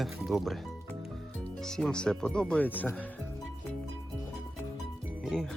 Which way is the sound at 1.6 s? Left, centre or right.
Centre.